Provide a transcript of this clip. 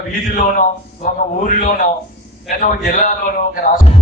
వీధిలోనో, ఒక ఊరిలోనో, లేదా ఒక జిల్లాలోనో, ఒక రాష్ట్ర.